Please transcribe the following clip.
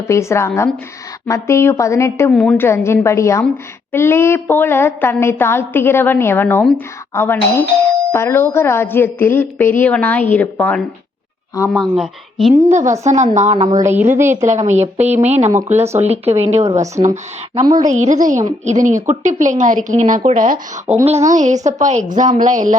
பேசுகிறாங்க. மத்தேயு 18:3-5 படியாம், பிள்ளையைப் போல தன்னை தாழ்த்துகிறவன் எவனோ அவனை பரலோக ராஜ்யத்தில் பெரியவனாயிருப்பான். ஆமாங்க, இந்த வசனம் தான் நம்மளோட இருதயத்தில் நம்ம எப்பயுமே நமக்குள்ளே சொல்லிக்க வேண்டிய ஒரு வசனம். நம்மளோட இருதயம் இது, நீங்கள் குட்டி பிள்ளைங்களா இருக்கீங்கன்னா கூட உங்களை தான் ஏசப்பா எக்ஸாம்பிளாக எல்லா.